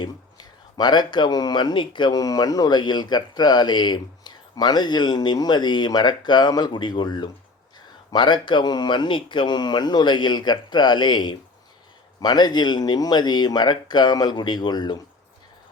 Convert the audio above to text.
மறக்கவும் மன்னிக்கவும் மண்ணுலகில் கற்றாலே மனதில் நிம்மதி மறக்காமல் குடிகொள்ளும். மறக்கவும் மன்னிக்கவும் மண்ணுலகில் கற்றாலே மனதில் நிம்மதி மறக்காமல் குடிகொள்ளும்.